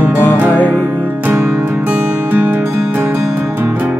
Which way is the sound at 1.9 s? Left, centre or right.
Right.